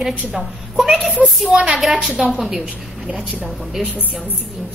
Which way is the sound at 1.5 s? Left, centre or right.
Centre.